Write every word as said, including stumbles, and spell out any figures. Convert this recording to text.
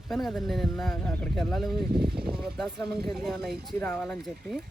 చెప్పాను కదండి నిన్న అక్కడికి వెళ్ళాలి, వృద్ధాశ్రమంకి వెళ్ళి ఏమన్నా ఇచ్చి రావాలని చెప్పి.